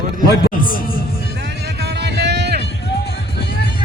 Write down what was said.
White balls.